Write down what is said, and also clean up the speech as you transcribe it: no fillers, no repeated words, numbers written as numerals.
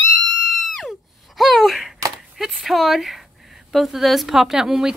Oh, it's Todd. Both of those popped out when we